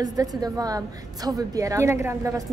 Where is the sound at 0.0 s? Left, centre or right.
Centre.